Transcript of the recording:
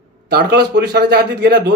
Tadkalas police ठाण्याच्या हद्दीत गेल्या 2